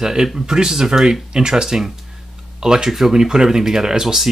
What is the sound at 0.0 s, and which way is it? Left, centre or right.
Speech, centre.